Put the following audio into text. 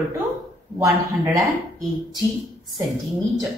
To 180 centimeter.